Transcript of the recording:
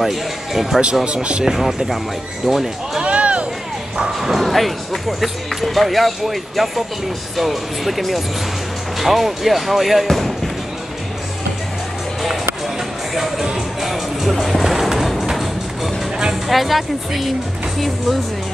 Like, in person on some shit. I don't think I'm like doing it. Hey, record this, bro. Y'all boys, y'all fuck with me, so just look at me on some shit. I don't, yeah, oh yeah. As y'all can see, he's losing.